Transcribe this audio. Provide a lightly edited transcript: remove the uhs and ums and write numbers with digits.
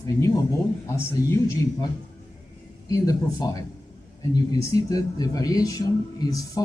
Renewable has a huge impact in the profile, and you can see that the variation is